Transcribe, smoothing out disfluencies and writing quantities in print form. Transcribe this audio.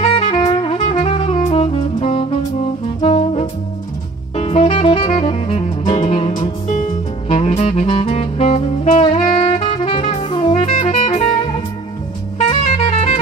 (no speech)